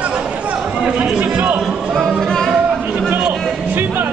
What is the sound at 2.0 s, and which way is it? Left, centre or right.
Music, centre.